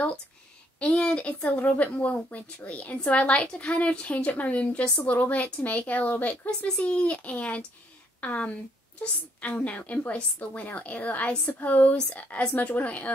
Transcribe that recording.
And it's a little bit more wintry. And so I like to kind of change up my room just a little bit to make it a little bit Christmassy and just, I don't know, embrace the winter air, I suppose, as much winter air.